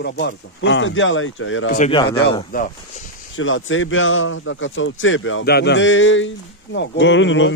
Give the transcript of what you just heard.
Barza. Peste deal aici era mina de aur, da. Și la Țebea, dacă ați auzit Țebea, da, unde e, no, Gorunul.